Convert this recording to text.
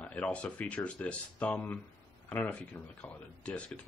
It also features this thumb, I don't know if you can really call it a disc, it's